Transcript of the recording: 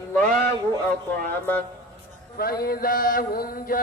Allahu at'amah. فإذا هم.